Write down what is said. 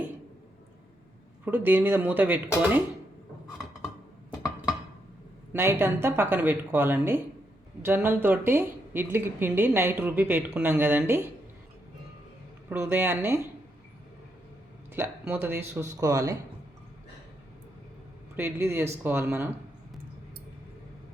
ఇప్పుడు దీని మీద మూత పెట్టుకొని నైట్ అంతా పక్కన పెట్టుకోవాలండి. జొన్నలతోటి ఇడ్లీకి పిండి నైట్ రుబ్బి పెట్టుకున్నాం కదండి. ఇప్పుడు ఉదయాన్నే ఇట్లా మూత తీసి చూసుకోవాలి. ఇప్పుడు ఇడ్లీ చేసుకోవాలి మనం.